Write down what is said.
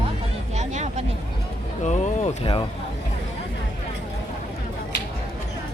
แถวยาวปะนี่ โอ้แถว